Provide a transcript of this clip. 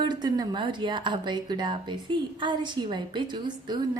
కొడుతున్న మౌర్య అబ్బాయి కూడా ఆపేసి ఆరుషి వైపే చూస్తూ.